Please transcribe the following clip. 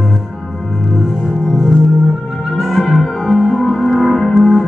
(no speech)